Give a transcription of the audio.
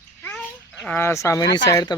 આ સામેની સાઈડ.